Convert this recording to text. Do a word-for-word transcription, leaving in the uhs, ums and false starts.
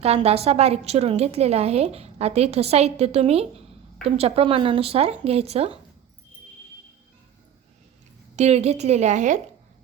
कांदा असा बारीक चिरून घेतलेला आहे. आता इथं साहित्य तुम्ही तुमच्या प्रमाणानुसार घ्यायचं. तीळ घेतलेले आहेत.